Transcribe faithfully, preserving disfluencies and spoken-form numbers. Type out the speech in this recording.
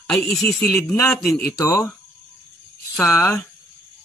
Ay isisilid natin ito sa